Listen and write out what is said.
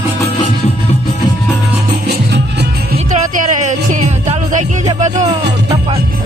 મિત્રો, અત્યારે ચાલુ થઈ ગયું છે બધું તપાસ.